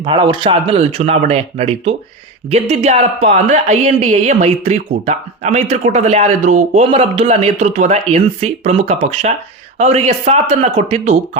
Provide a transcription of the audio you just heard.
ಬಹಳ ವರ್ಷ ಆದ್ಮೇಲೆ ಅಲ್ಲಿ ಚುನಾವಣೆ ನಡೀತು. ಗೆದ್ದಿದ್ಯಾರಪ್ಪ ಅಂದ್ರೆ INDIA ಮೈತ್ರಿಕೂಟ. ಆ ಮೈತ್ರಿಕೂಟದಲ್ಲಿ ಯಾರಿದ್ರು? ಓಮರ್ ಅಬ್ದುಲ್ಲಾ ನೇತೃತ್ವದ NC ಪ್ರಮುಖ ಪಕ್ಷ. ಅವರಿಗೆ ಸಾಥನ್ನ ಕೊಟ್ಟಿದ್ದು.